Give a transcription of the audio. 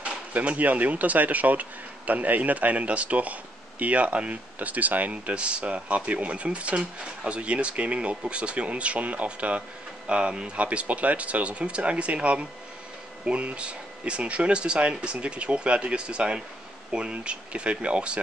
Wenn man hier an die Unterseite schaut, dann erinnert einen das doch eher an das Design des HP Omen 15, also jenes Gaming-Notebooks, das wir uns schon auf der HP Spotlight 2015 angesehen haben. Und ist ein schönes Design, ist ein wirklich hochwertiges Design und gefällt mir auch sehr.